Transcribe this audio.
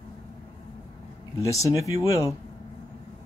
Listen if you will.